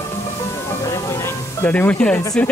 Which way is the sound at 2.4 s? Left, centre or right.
Centre.